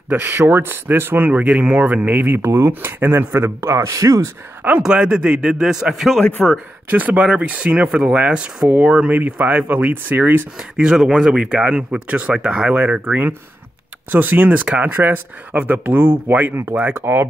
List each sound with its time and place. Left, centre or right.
0.1 s speech: right
3.9 s speech: right
4.8 s speech: centre
6.4 s speech: centre
7.1 s speech: centre
10.6 s speech: centre; by 17.3 s right